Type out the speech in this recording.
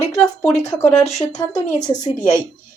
Polygraph পরীক্ষা করার সিদ্ধান্ত নিয়েছে সিবিআই।